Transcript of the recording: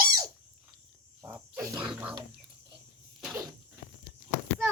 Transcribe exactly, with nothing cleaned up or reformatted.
Pop.